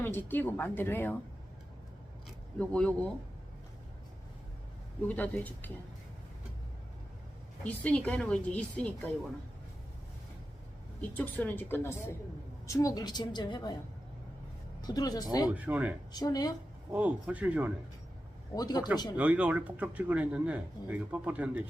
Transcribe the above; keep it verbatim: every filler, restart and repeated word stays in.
이제 띄고 맘대로 해요. 요거 요거 여기다도 해줄게요. 있으니까 하는 거 이제 있으니까 요거는 이쪽 손은 이제 끝났어요. 주먹 이렇게 점점 해봐요. 부드러워졌어요? 어우, 시원해. 시원해요? 어우, 훨씬 시원해. 뻑적, 어디가 더 시원해? 여기가 원래 뻑적지근했는데 여기가 뻣뻣했는데.